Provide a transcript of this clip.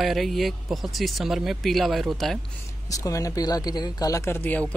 Wire है, ये बहुत सी समर में पीला वायर होता है, इसको मैंने पीला की जगह काला कर दिया ऊपर।